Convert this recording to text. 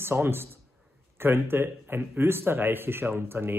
Sonst könnte ein österreichischer Unternehmer